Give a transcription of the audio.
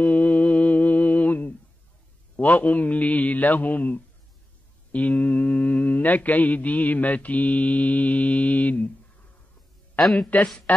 وأملي لهم إن كيدي متين. أم تسأل.